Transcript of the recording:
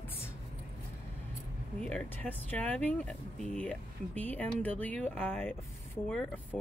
We are test driving the BMW i4.